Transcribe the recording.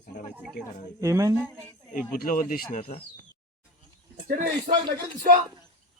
ఏమైంది? ఈ బుట్లో వదిలేసినారా? దగ్గర తీసుకో.